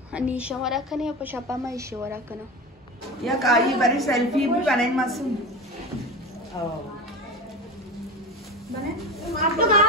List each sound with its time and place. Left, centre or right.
0.1 s a woman's voice: centre
3.3 s a woman's voice: centre
6.5 s speech: centre
9.4 s speech: right